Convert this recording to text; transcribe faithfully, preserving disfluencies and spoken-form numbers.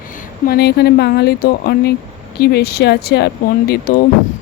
মানে এখানে বাঙালি তো অনেকই বেশি আছে আর পণ্ডিতও।